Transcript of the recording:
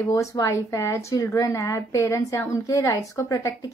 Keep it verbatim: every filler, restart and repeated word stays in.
Divorce wife है, children है, parents है, उनके राइट्स को प्रोटेक्ट।